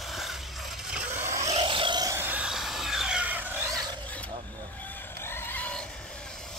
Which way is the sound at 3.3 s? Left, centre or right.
Right.